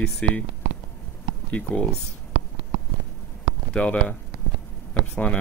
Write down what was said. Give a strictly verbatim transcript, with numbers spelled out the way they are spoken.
C equals delta epsilon.